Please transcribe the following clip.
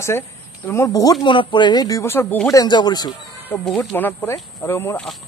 আছে। মোৰ বহুত মনত পৰে, সেই 2 বছৰ বহুত এনজয় কৰিছোঁ, তো বহুত মনত পৰে। আৰু মোৰ।